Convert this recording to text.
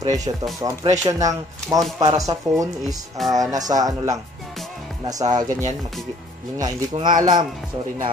Presyo to. So, ang presyo ng mount para sa phone is nasa ano lang, nasa ganyan. Yun nga, hindi ko nga alam. Sorry na.